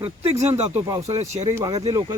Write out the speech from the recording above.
प्रत्येकजण जातो पावसाळ्यात, शहरी भागातले लोक.